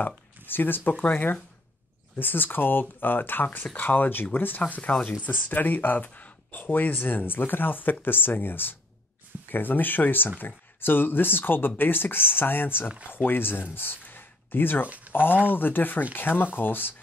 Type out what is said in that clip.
See this book right here? This is called Toxicology. What is toxicology? It's the study of poisons. Look at how thick this thing is. Okay, let me show you something. So this is called the Basic Science of Poisons. These are all the different chemicals.